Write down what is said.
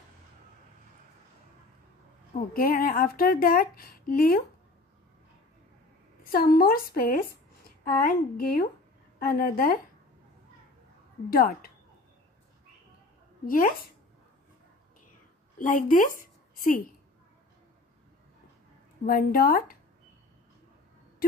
Okay, and after that leave some more space and give another dot. Yes, like this. See, one dot,